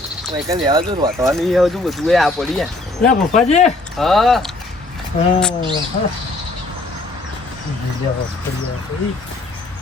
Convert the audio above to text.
કઈ લેવા જો રોતવાનું એ હજુ બધું એ આ પડી હે. લે ભોપાજી. હા. હા. લે, હોસ્પિટલ.